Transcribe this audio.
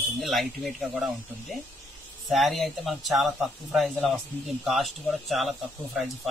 ఉంటుంది, light weight గా కూడా ఉంటుంది. శారీ అయితే మనకు చాలా తక్కువ ప్రైస్ లో వస్తుంది. దీని కాస్ట్ కూడా చాలా తక్కువ ప్రైస్.